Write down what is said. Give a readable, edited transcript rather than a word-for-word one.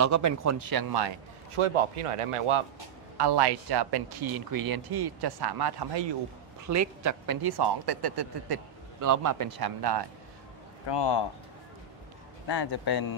แล้วก็เป็นคนเชียงใหม่ ช่วยบอกพี่หน่อยได้ไหมว่า อะไรจะเป็น key ingredient ที่จะสามารถทำให้you พลิกจากเป็นที่ 2 ติดติดติดติดติดแล้วมาเป็นแชมป์ได้ ก็น่าจะเป็น